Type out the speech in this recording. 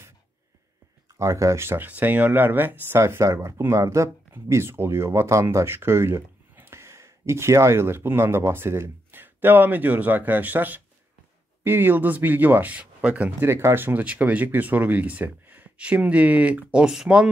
Arkadaşlar, senyörler ve serfler var. Bunlar da biz oluyor. Vatandaş, köylü. İkiye ayrılır. Bundan da bahsedelim. Devam ediyoruz arkadaşlar. Bir yıldız bilgi var. Bakın direkt karşımıza çıkabilecek bir soru bilgisi. Şimdi Osmanlı